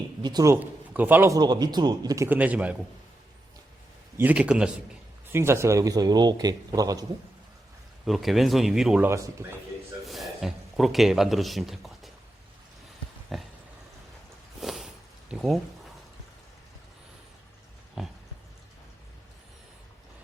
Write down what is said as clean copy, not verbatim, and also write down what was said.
밑으로, 그 팔로스루가 밑으로 이렇게 끝내지 말고 이렇게 끝날 수 있게, 스윙 자체가 여기서 이렇게 돌아가지고 이렇게 왼손이 위로 올라갈 수 있게끔, 네, 그렇게 만들어 주시면 될 것 같아요. 네. 그리고 네.